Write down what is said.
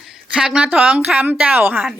คักนะทองคำเจ้าหั่น